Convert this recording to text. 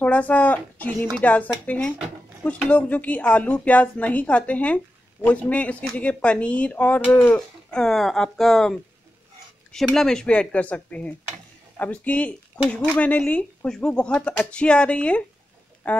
थोड़ा सा चीनी भी डाल सकते हैं। कुछ लोग जो कि आलू प्याज नहीं खाते हैं वो इसमें इसकी जगह पनीर और आपका शिमला मिर्च भी ऐड कर सकते हैं। अब इसकी खुशबू मैंने ली, खुशबू बहुत अच्छी आ रही है।